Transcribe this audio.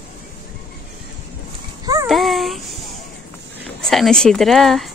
Tai. Sakni sidra.